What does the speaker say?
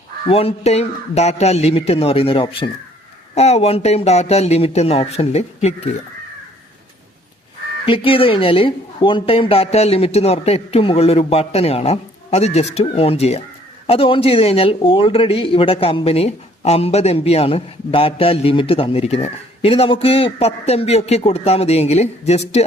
One time data limit എന്ന് പറയുന്ന ഒരു ഓപ്ഷൻ. ആ one time data limit എന്ന ഓപ്ഷനിൽ ക്ലിക്ക് ചെയ്യുക. ക്ലിക്ക് ചെയ്ത് കഴിഞ്ഞാൽ one time data limit എന്ന് പറഞ്ഞിട്ട് ഏറ്റവും മുകളിലൊരു ബട്ടൺ കാണാം. അത് ജസ്റ്റ് ഓൺ ചെയ്യാം. അത് ഓൺ ചെയ്ത് കഴിഞ്ഞാൽ ഓൾറെഡി ഇവിടെ കമ്പനി 50 MB ആണ് ഡാറ്റ ലിമിറ്റ് തന്നിരിക്കുന്നത്. ഇനി നമുക്ക് 10 MB ഒക്കെ കൊടുത്താൽ മതിയെങ്കിൽ ജസ്റ്റ്